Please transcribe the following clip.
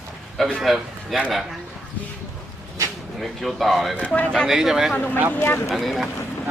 แล้วปิดเทอมยังเหรอ นี่คิวต่อเลยเนี่ยทางนี้ใช่ไหม ลงมาเยี่ยม ทางนี้นะ